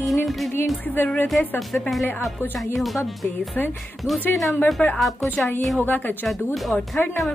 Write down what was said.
तीन इंग्रेडिएंट्स की ज़रूरत है। सबसे पहले आपको चाहिए होगा बेसन, दूसरे नंबर पर आपको चाहिए होगा कच्चा दूध और थर्ड नंबर।